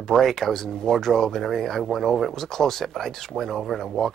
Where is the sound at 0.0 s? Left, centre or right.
Centre.